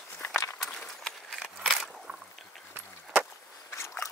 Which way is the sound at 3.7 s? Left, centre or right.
Left.